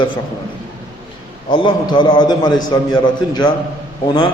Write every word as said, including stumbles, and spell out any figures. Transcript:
Allahu Teala Adem Aleyhisselam'ı yaratınca ona.